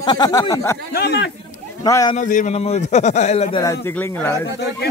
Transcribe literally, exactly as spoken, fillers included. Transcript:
No, ya no sirve, no me gustó. Es la de la chiclín en la vez.